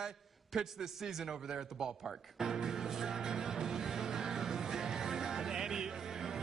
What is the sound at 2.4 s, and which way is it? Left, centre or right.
Music, centre.